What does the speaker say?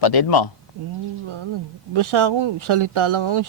Kapatid mo? Wala na. Basta ako, salita lang ako.